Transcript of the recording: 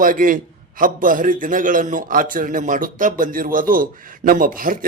ಹಬ್ಬ ಹರಿದಿನಗಳನ್ನು ಆಚರಣೆ ಮಾಡುತ್ತಾ ಬಂದಿರುವುದು ನಮ್ಮ ಭಾರತ.